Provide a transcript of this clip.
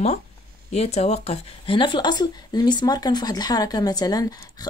يتوقف. هنا في الأصل المسمار كان في واحد الحركة مثلا.